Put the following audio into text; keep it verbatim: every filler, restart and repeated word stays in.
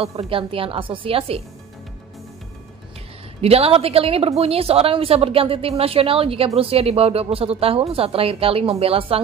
Pergantian asosiasi. Di dalam artikel ini berbunyi, seorang bisa berganti tim nasional jika berusia di bawah dua puluh satu tahun saat terakhir kali membela sang